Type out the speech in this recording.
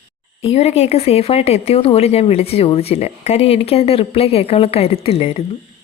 ഈ ഒരു കേക്ക് സേഫായിട്ട് എത്തിയോന്ന് പോലും ഞാൻ വിളിച്ച് ചോദിച്ചില്ല. കാര്യം എനിക്കതിന്റെ റിപ്ലൈ കേൾക്കാനുള്ള കരുത്തില്ലായിരുന്നു.